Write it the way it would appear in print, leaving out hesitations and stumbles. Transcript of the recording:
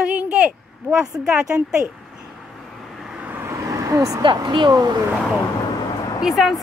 Ringgit. Buah segar cantik. Sedap clear dia makan. Pisang.